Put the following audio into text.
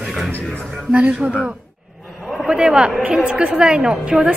って感じです。なるほど。ここでは建築素材の郷土